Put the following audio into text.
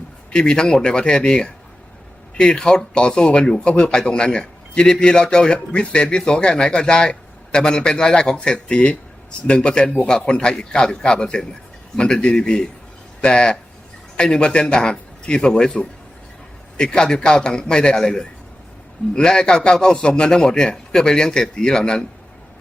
ที่มีทั้งหมดในประเทศนี้ไง ที่เขาต่อสู้กันอยู่ก็เพื่อไปตรงนั้นไง GDP เราจะวิเศษวิโสแค่ไหนก็ได้ แต่มันเป็นรายได้ของเศรษฐี1%บวกกับคนไทยอีก 99%นะมันเป็น GDP แต่ ไอ้1%ต่างหากที่เสวยสุข อีก 99ตังไม่ได้อะไรเลย และไอ้99ต้องส่งเงินทั้งหมดเนี่ยเพื่อไปเลี้ยงเศรษฐีเหล่านั้น